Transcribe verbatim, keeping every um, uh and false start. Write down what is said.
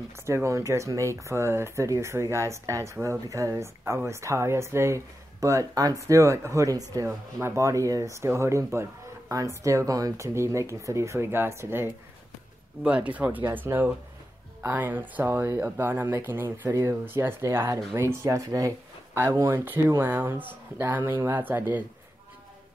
Still gonna just make for videos for you guys as well because I was tired yesterday, but I'm still hurting still. My body is still hurting, but I'm still going to be making videos for you guys today. But just want you guys to know, I am sorry about not making any videos yesterday. I had a race yesterday. I won two rounds. That many laps I did.